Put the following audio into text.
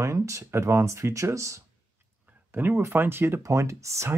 Advanced features. Then you will find here the point